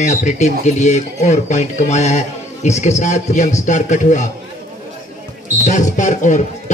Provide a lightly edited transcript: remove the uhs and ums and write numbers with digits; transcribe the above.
अपनी टीम के लिए एक और पॉइंट कमाया है। इसके साथ यंगस्टार कठुआ 10 पर और।